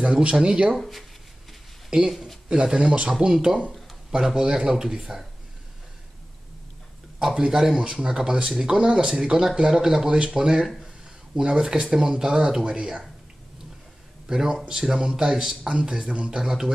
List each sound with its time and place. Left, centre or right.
0.0 s speech: right
0.7 s speech: centre
1.9 s speech: centre
7.2 s speech: centre
14.2 s speech: centre